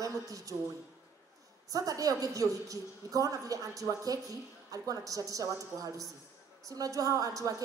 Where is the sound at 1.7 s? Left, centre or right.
Right.